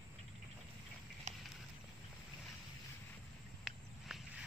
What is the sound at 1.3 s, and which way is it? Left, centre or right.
Run, right.